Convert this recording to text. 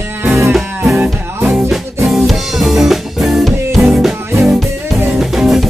О чем ты, ты не знаешь.